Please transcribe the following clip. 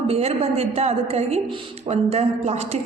ಬೇರು ಬಂದಿದ್ದ, ಅದಕ್ಕಾಗಿ ಒಂದು ಪ್ಲಾಸ್ಟಿಕ್.